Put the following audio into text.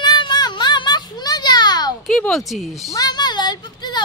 না মা, মা মা শুনে যাও। কি বলছিস? মা মা ললিপপটা দাও।